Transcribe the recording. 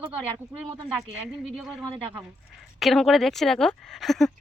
করে আর কুকুরের মতন ডাকে। একদিন ভিডিও করে তোমাদের দেখাবো। কিরকম করে দেখছে দেখো।